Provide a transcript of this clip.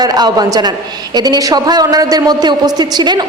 আহ্বান জানান। এদিনের সভায় অন্যান্যদের মধ্যে উপস্থিত ছিলেন।